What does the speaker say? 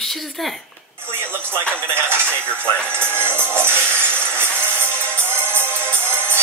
Shit is that? It looks like I'm gonna have to save your planet.